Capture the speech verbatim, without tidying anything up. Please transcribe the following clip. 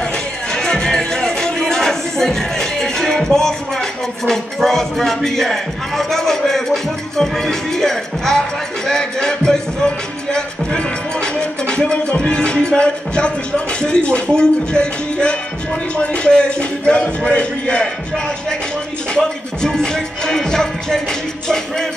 It's still boss where I come from, Frost where I be at. I'm out Delaware, where pussies don't really be at. I like the Baghdad, places O G at. There's a forklift, them killers on me ski mat. Shout to Dumb City where Boob and K G at. twenty money bags, and the brothers where they be at. Project money, the bucket, the two six three. Shout to K G, fuck Grand.